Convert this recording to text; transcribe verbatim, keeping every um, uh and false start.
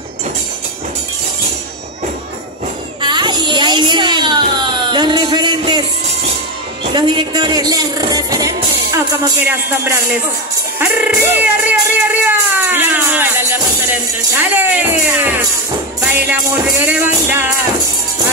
¡Ay, Y ahí vienen los referentes, los directores. Los referentes. O como quieras nombrarles. ¡Arriba, arriba, arriba, arriba! Mirá cómo bailan los referentes. ¡Dale! Baila, mujer, baila.